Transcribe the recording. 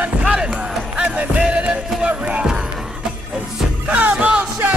And cut it, and they made it into a ring. Come on,